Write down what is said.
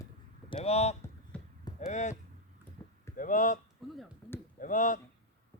Devam. Evet. Devam. Onu devam. Devam.